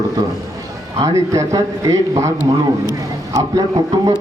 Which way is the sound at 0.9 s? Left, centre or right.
Right.